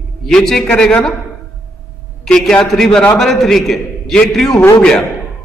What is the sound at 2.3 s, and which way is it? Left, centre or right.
A man's voice, centre.